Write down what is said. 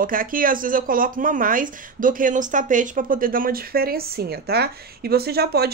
Colocar aqui, às vezes eu coloco uma mais do que nos tapetes pra poder dar uma diferencinha, tá? E você já pode